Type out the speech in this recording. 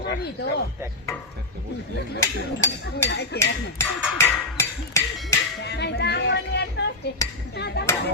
นี่โต